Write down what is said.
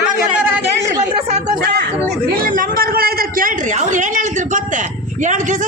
ಇಲ್ಲಿ ಮೆಂಬರ್ಗಳು ಇದ್ರೆ ಕೇಳ್ರಿ, ಅವ್ರು ಏನ್ ಹೇಳಿದ್ರು ಗೊತ್ತೇ? 2 ದಿವಸ.